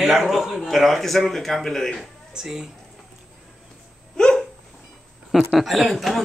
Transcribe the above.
Blanco. Rojo y blanco. Pero hay que hacer lo que cambie, le digo. Sí. Ahí le aventamos.